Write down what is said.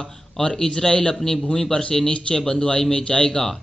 और इज़राइल अपनी भूमि पर से निश्चय बंधुआई में जाएगा।